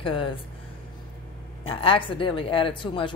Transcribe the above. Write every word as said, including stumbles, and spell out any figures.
Because I accidentally added too much.